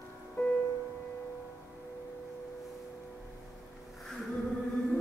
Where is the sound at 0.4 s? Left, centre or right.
Left.